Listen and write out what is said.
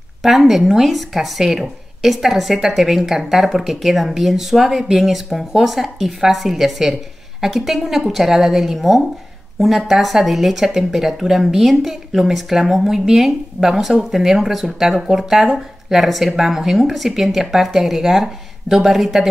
Pan de nuez casero. Esta receta te va a encantar porque quedan bien suave, bien esponjosa y fácil de hacer. Aquí tengo una cucharada de limón, una taza de leche a temperatura ambiente, lo mezclamos muy bien, vamos a obtener un resultado cortado, la reservamos en un recipiente aparte, agregar 2 barritas de